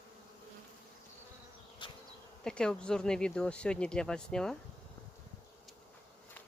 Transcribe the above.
Таке обзорне відео сьогодні для вас зняла.